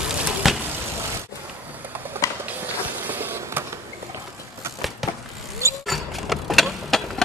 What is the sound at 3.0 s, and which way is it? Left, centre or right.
Vehicle, right.